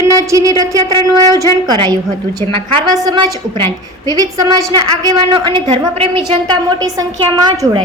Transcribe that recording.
જગન્નાથજીની રથયાત્રાનું આયોજન કરાયું હતું, જેમાં ખારવા સમાજ ઉપરાંત વિવિધ સમાજના આગેવાનો અને ધર્મપ્રેમી જનતા મોટી સંખ્યામાં જોડાઈ.